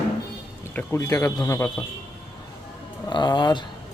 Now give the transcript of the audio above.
এটা 20 টাকার ধনে পাতা। আর।